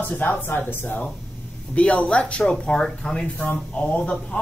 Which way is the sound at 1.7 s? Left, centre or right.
Left.